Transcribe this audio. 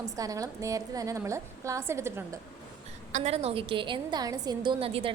സംസ്കാരങ്ങളും നേരത്തെ തന്നെ നമ്മൾ ക്ലാസ് എടുത്തിട്ടുണ്ട്. അന്നേരം നോക്കിക്കേ, എന്താണ് സിന്ധു നദീതട